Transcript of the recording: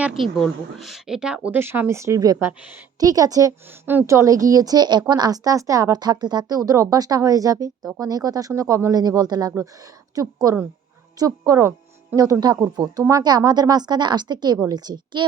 আর কি বলবো, এটা ওদের স্বামী স্ত্রীর ব্যাপার। ঠিক আছে, চলে গিয়েছে, এখন আস্তে আস্তে আবার থাকতে থাকতে ওদের অভ্যাসটা হয়ে যাবে। তখন এই কথা শুনে কমলিনী বলতে লাগলো, চুপ করুন, চুপ করো নতুন ঠাকুরপো, তোমাকে আমাদের মাঝখানে আসতে কে বলেছে, কে?